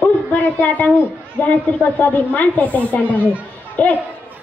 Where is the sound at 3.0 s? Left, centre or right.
Right.